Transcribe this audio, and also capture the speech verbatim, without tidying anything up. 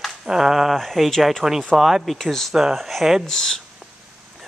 Uh, E J twenty-five, because the heads